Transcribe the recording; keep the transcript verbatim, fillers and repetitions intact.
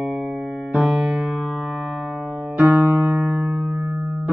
(no speech)